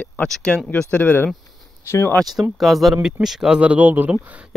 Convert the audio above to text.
Açıkken gösteriverelim. Şimdi açtım. Gazlarım bitmiş. Gazları doldurdum.